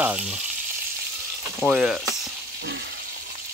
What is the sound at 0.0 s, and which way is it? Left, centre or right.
Frying, centre.